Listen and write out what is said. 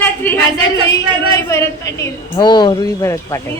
माझा रुई भरत पाटील. हो, रुई भरत पाटील.